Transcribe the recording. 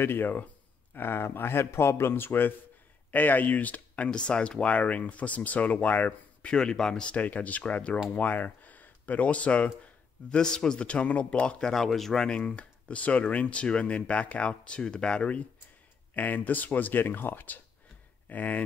Video. I had problems with, I used undersized wiring for some solar wire purely by mistake. I just grabbed the wrong wire. But also, this was the terminal block that I was running the solar into and then back out to the battery. And this was getting hot. And